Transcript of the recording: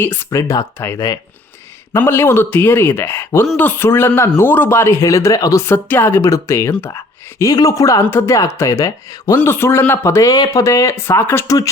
Spread ಆಗ್ತಾ ಇದೆ. ನಮ್ಮಲ್ಲಿ ಒಂದು ಥಿಯರಿ ಇದೆ, ಒಂದು ಸುಳ್ಳನ್ನ 100 ಬಾರಿ ಹೇಳಿದ್ರೆ ಅದು ಸತ್ಯ ಆಗಿಬಿಡುತ್ತೆ ಅಂತ. ಈಗಲೂ ಕೂಡ ಅಂಥದ್ದೇ ಆಗ್ತಾ ಇದೆ. ಒಂದು ಸುಳ್ಳನ್ನ ಪದೇ ಪದೇ ಸಾಕಷ್ಟು.